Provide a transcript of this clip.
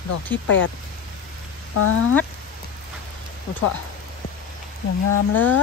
ดอกที่ 8 ป๊าด ดูเถอะ อย่างงามเล